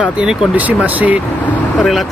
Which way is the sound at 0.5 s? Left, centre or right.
Right.